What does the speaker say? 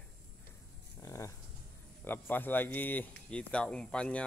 Nah, lepas lagi kita umpannya.